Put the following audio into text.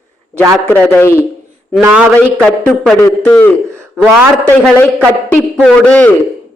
ஜாக்கிரதை, நாவை கட்டுப்படுத்து, வார்த்தைகளை கட்டிப்போடு.